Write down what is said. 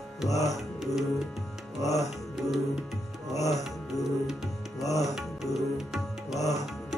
Waheguru Waheguru Waheguru Waheguru.